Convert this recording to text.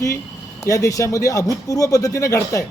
या देशामध्ये अभूतपूर्व पद्धतीनं घडत आहेत.